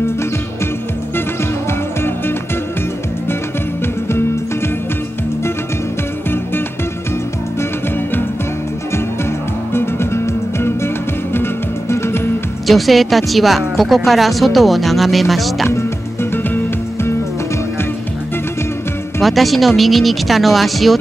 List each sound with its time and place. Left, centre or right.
1.7 s music: left
9.8 s music: left
12.6 s speech: centre
16.4 s music: left
19.2 s speech: centre